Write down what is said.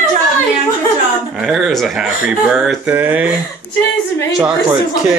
Good job, man. Good job. There's a happy birthday. Chase made Chocolate cake.